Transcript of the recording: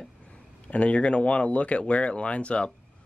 And then you're going to want to look at where it lines up.